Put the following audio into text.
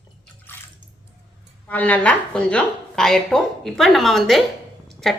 பால் நல்லா கொஞ்சம் காயட்டும். இப்போ நம்ம வந்து